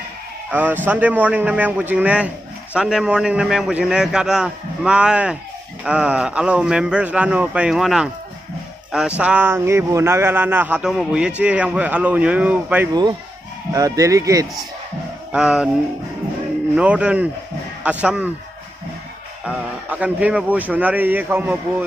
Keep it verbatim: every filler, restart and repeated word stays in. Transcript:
Sunday morning na meng bu jing ne Sunday morning na meng bu jing ne kada ma alo members lano pai ngonang sa ngi bu nagalana hato mo bu yechi yang bu alo nyu pai bu delegates Northern Assam akan phema bu sonari ye khau mo bu.